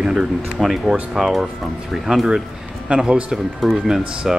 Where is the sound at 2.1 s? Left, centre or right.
Centre.